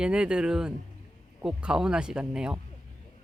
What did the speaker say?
얘네들은 꼭 가오나시 같네요.